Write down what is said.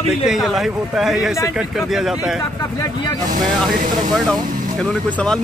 देखते हैं ये लाइव होता है या इसे कट कर दिया जाता है। अब मैं आगे की तरफ बढ़ रहा हूँ, इन्होंने कोई सवाल।